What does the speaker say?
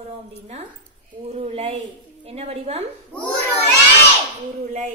அப்படின்னா உருளை. என்ன வடிவம்? உருளை.